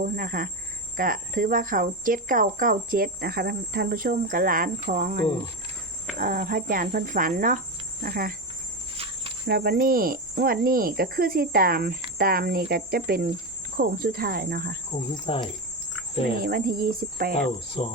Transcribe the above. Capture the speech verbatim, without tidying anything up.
นะคะก็ถือว่าเขาเจ็ดเก้าเก้าเจ็ดนะคะท่านท่านผู้ชมกับหลานของ เออ เอ่อพระอาจารย์เพิ่นฝันเนาะนะคะ แล้ววันนี้งวดนี้ก็คือที่ตามตามนี่ก็จะเป็นโค้งสุดท้ายเนาะค่ะ คงที่ใต้ วันนี้วันที่ยี่สิบแปด เก้าสอง